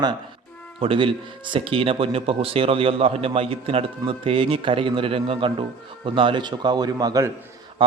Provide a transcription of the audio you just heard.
ഒടുവിൽ സക്കീന പൊന്നുപ്പ ഹുസൈൻ റളിയല്ലാഹുവിന്റെ മയ്യത്തിനടുത്ത് നിന്ന് തേങ്ങി കരയുന്നൊരു രംഗം കണ്ടു. ഒന്നാലോചിച്ച് നോക്കുക, ഒരു മകൾ.